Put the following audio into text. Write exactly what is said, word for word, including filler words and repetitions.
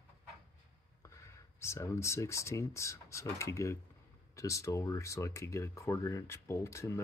seven sixteenths, so I could get just over, so I could get a quarter inch bolt in there.